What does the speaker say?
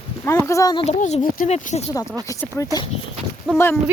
Мама казала, на дорозі будемо пішли сюди трохи це пройти. Думаємо.